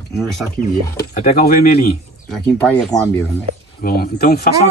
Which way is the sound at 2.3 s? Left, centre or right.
Centre.